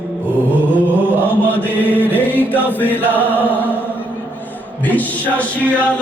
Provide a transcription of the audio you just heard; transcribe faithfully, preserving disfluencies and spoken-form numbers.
ও আমাদের এই কাফেলা বিশ্বাসী।